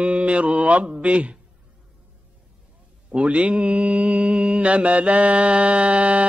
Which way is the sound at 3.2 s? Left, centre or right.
Right.